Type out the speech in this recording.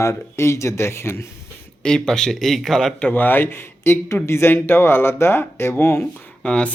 আর এই যে দেখেন এই পাশে এই কালারটা ভাই, একটু ডিজাইনটাও আলাদা এবং।